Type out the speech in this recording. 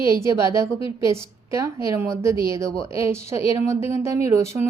এই যে বাঁধাকপির পেস্টটা এর মধ্যে দিয়ে দেবো। এর মধ্যে কিন্তু আমি রসুন।